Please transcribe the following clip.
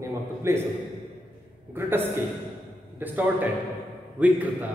Name of the place ಅದು. ಗ್ರೊಟಸ್ಕಿ, distorted, ವಿಕೃತ.